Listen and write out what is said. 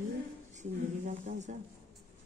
Si me llega a alcanzar.